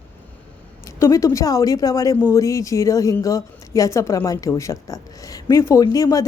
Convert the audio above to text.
तुम्ही तुमच्या आवडीप्रमाणे मोहरी, जिरं, हिंग याचं प्रमाण ठेवू शकतात. मी फोडणीमध्ये.